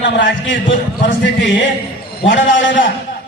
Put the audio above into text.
ನಮ್ಮ ರಾಜಕೀಯ ಪರಿಸ್ಥಿತಿ ಒಡದಾಳದ.